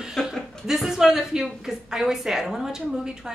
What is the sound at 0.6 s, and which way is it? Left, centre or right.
A woman's voice, centre.